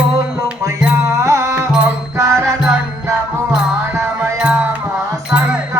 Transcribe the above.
మయా. ఓంకార దండము ఆడమయా మా.